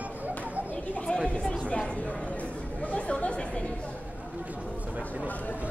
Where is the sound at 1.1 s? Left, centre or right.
Left.